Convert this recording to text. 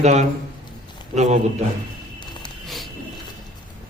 Dan, Namo Buddhaya.